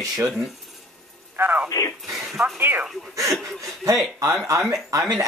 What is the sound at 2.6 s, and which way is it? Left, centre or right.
Speech, right.